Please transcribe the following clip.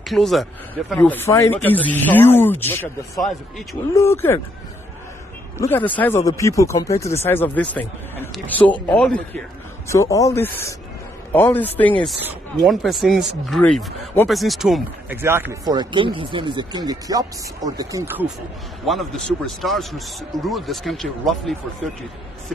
Closer, Definitely. You find it's huge. Look at the size of each one. Look at the size of the people compared to the size of this thing. And keep So all this thing is one person's grave, one person's tomb. Exactly. For a king, his name is the King Cheops or the King Khufu, one of the superstars who ruled this country roughly for 33